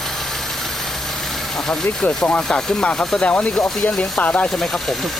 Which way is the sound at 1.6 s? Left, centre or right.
Centre.